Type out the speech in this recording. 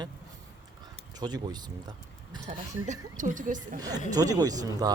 조지고 있습니다. 잘하신다. 조지고 있습니다. 조지고 있습니다.